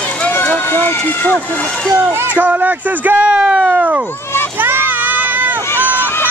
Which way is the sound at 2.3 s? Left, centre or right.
Right.